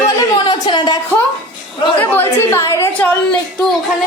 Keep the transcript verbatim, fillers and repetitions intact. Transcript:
বলে মনে হচ্ছে না। দেখো, ওকে বলছি বাইরে চল একটু, ওখানে।